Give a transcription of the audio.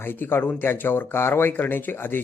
माहिती काढून त्यांच्यावर कारवाई करण्याचे आदेश.